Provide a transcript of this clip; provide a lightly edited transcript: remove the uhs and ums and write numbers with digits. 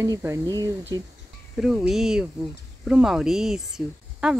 Ivanilde, pro Ivo, pro Maurício, a